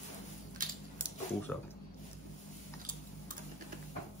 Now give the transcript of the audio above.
Pose op.